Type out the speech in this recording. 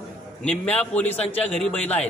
निम्म्या पोलिसांच्या घरी बैल आहेत.